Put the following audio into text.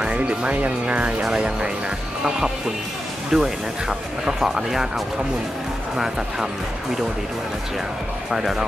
หรือไม่ยังไงอะไรยังไงนะต้องขอบคุณด้วยนะครับแล้วก็ขออนุญาตเอาข้อมูลมาจัดทำวิดีโอนี้ด้วยนะจ๊ะไปเดี๋ยวเรา